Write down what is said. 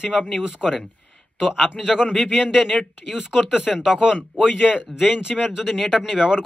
সিম আপনি ইউজ করেন, তো আপনি যখন ভিপিএন দিয়ে নেট ইউজ করতেছেন তখন ওই যে জেইন সিমের যদি নেট আপনি ব্যবহার